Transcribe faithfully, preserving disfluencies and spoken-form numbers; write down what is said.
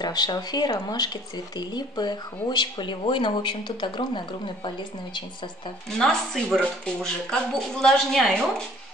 Шалфей, ромашки, цветы липы, хвощ, полевой. Ну, в общем, тут огромный-огромный полезный очень состав. На сыворотку уже как бы увлажняю.